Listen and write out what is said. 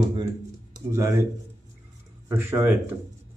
Per usare la sciavetta.